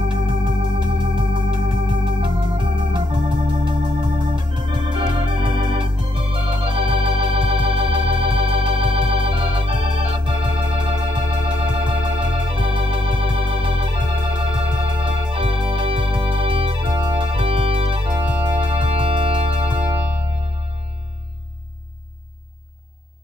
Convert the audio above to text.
(no speech)